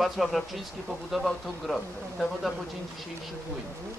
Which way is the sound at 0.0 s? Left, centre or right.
Centre.